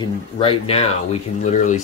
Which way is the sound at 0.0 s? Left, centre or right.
Centre.